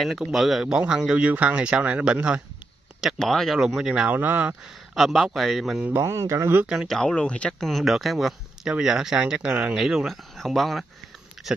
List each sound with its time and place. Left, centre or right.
0.0 s speech: centre
3.2 s speech: centre
4.1 s speech: right
4.9 s speech: centre
5.9 s speech: right
6.6 s speech: centre
6.9 s speech: centre
7.6 s speech: centre
9.8 s speech: centre
11.4 s a sound: centre